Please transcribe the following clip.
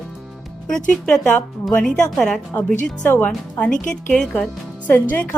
Prithvi Pratap, Vanita Kharat, Abhijit Chavan, Aniket Kelkar, Sanjay.